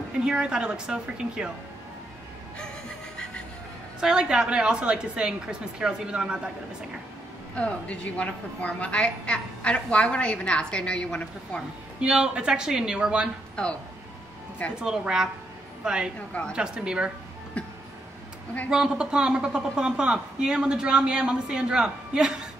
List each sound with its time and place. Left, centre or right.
0.2 s a woman's voice: centre
4.0 s a woman's voice: centre
7.5 s a woman's voice: centre
12.0 s a woman's voice: centre
13.6 s a woman's voice: centre
14.8 s a woman's voice: centre
17.6 s music: centre
18.7 s a woman's voice: centre